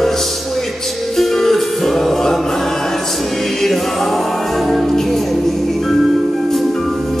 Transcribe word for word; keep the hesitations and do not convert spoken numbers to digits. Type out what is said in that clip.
Sweet tooth for my sweetheart candy.